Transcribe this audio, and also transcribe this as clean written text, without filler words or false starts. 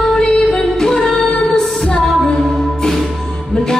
Even put on the siren. But